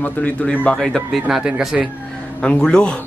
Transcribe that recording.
Matuloy-tuloy yung backyard update natin kasi ang gulo.